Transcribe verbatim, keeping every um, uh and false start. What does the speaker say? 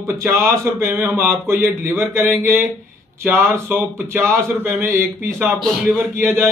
पचास रुपए में हम आपको ये डिलीवर करेंगे। चार सौ पचास रुपए में एक पीस आपको डिलीवर किया जाए।